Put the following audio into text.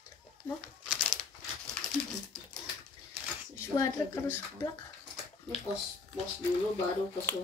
Suara kerus plak. Ini pos dulu baru ke.